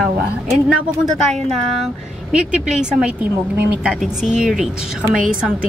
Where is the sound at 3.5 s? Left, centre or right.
Right.